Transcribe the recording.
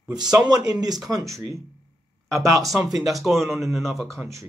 with someone in this country about something that's going on in another country.